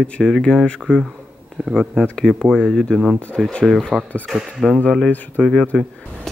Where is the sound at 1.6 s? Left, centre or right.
Right.